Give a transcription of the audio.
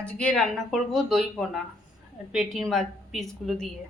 আজকে রান্না করব দই পোনা আর পেটির মাছ পিসগুলো দিয়ে।